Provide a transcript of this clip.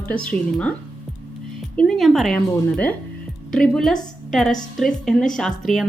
Doctor ശ്രീനിമ. ഇന്ന് ഞാൻ പറയാൻ പോകുന്നത് ട്രിബുലസ് ടെറസ്ട്രിസ് എന്ന ശാസ്ത്രീയ